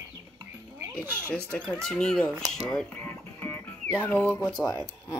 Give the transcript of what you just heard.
It's just a Cartoonito short. Yeah, but look what's live.